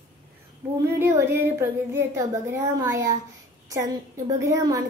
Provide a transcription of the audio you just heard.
ഭൂമിയുടെ ഒരേയൊരു പ്രകൃതിദത്ത ഉപഗ്രഹമാണ്.